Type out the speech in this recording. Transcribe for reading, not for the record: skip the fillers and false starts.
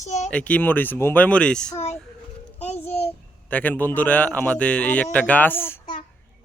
এই কি মরিচ? বোম্বাই মরিচ। এই যে দেখেন বন্ধুরা, আমাদের এই একটা গাছ।